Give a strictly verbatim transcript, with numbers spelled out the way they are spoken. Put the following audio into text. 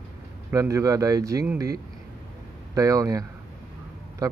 Dan juga ada aging di dialnya.